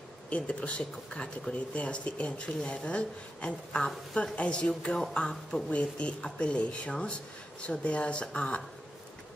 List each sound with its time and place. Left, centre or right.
0.3 s speech: left